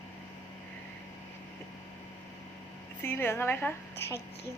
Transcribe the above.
สีเหลืองอะไรคะ ไทย